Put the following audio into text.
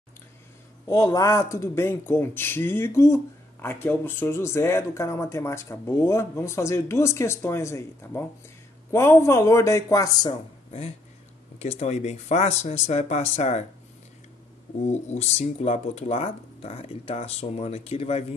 Olá, tudo bem contigo? Aqui é o professor José do canal Matemática Boa. Vamos fazer duas questões aí, tá bom? Qual o valor da equação, né? Uma questão aí bem fácil, né? Você vai passar o 5 lá para o outro lado, tá? Ele está somando aqui, ele vai vir